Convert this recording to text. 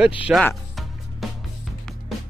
Good shot.